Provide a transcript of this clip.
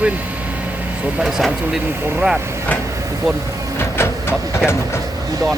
รินทร์ โซนภาคอีสานสุรินทร์โคราช อุบล ขอนแก่นอุดร